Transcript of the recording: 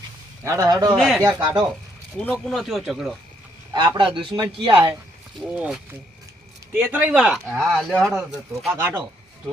હેડો હેડો. કોને? અત્યાર કાઢો. કુનો કુનો થયો ઝઘડો? આપણા દુશ્મન ચિયા હે? ઓહો, તેતરાઈ વાળા. હા, લ્યો હેડો, ધોકા કાઢો.